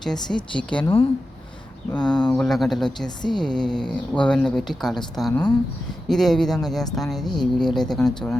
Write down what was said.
వచ్చేసి చికెను, ఉల్లగడ్డలు వచ్చేసి ఓవెన్లో పెట్టి కాలుస్తాను. ఇది ఏ విధంగా చేస్తాను అనేది ఈ వీడియోలో అయితే కనుక చూడండి.